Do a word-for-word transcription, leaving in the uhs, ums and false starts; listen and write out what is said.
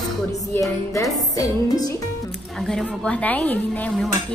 Cores e ainda acende. Agora eu vou guardar ele, né? O meu material.